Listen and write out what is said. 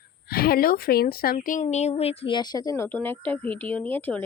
Hello friends, something new with রিয়ার সাথে নতুন একটা ভিডিও নিয়ে চলে।